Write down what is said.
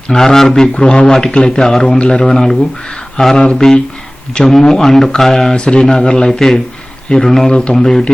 RRB గృహ వాటికలు అయితే 624, RRB Jammu and శ్రీనగర్లో అయితే 291.